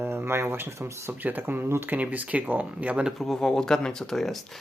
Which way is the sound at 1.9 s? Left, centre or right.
Right.